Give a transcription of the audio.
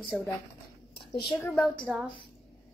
Soda. The sugar melted off.